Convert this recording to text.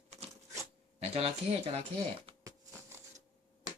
ไหนจระเข้จระเข้